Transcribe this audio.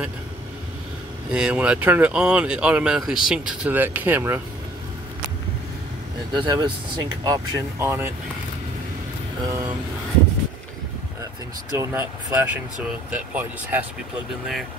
And when I turned it on, it automatically synced to that camera. And it does have a sync option on it. That thing's still not flashing, so that probably just has to be plugged in there.